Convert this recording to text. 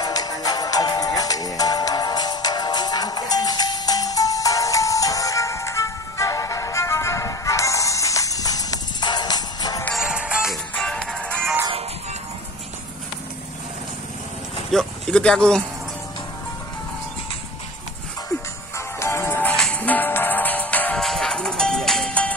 Iya. Yuk, ikuti aku.